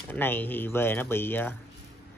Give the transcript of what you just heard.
Cái này thì về nó bị.